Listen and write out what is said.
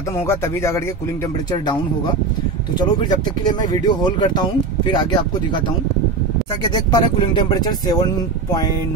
खत्म होगा तभी जाकर के cooling temperature down होगा। तो चलो फिर जब तक के लिए मैं वीडियो होल्ड करता हूँ, फिर आगे आपको दिखाता हूँ। जैसा कि देख पा रहे हैं कूलिंग टेम्परेचर 7.